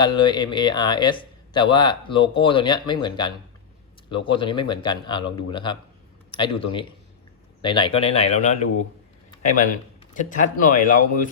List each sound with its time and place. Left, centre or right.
0.0 s a man's voice: centre
10.2 s speech: left